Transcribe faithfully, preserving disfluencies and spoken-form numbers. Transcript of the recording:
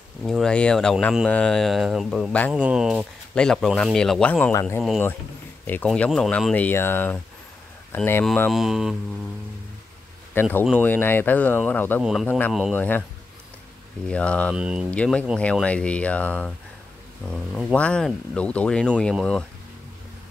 Như đây đầu năm bán lấy lộc đầu năm vậy là quá ngon lành ha mọi người. Thì con giống đầu năm thì anh em tranh thủ nuôi nay tới bắt đầu tới mùng năm tháng năm mọi người ha. Thì uh, với mấy con heo này thì uh, nó quá đủ tuổi để nuôi nha mọi người.